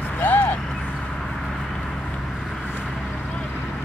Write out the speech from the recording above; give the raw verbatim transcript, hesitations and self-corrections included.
That?